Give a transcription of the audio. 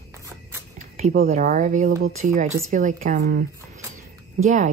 People that are available to you. I just feel like, yeah,